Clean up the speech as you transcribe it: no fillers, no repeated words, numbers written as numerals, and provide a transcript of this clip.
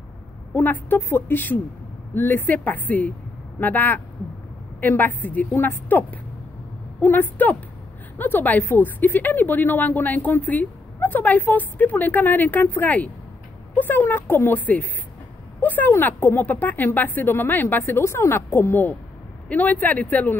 Una stɔp fɔ ishu laissez-passer na da ɛmbasi de. Una stɔp. Una stɔp. Nɔto bay fos. If ɛnibɔdi nɔ wan go na in kɔntri, nɔto bay fos. Pipul dɛn kam na dɛn kam tray. Usay una kɔmɔt sɛf? Usay una kɔmɔt? Papa ambassador, mama ambassador, usay una kɔmɔt? Yu no wetin a de tɛl una?